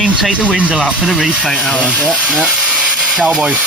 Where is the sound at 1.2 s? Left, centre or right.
Centre.